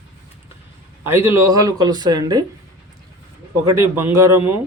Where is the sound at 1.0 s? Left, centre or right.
Centre.